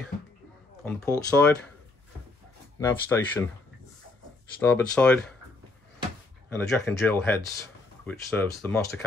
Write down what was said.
On the port side, nav station starboard side, and the Jack and Jill heads, which serves the master